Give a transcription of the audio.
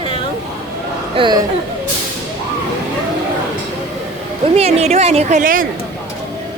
เออ อุ้ยมีอันนี้ด้วย อันนี้เคยเล่น